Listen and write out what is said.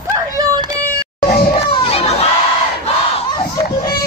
الصهيوني.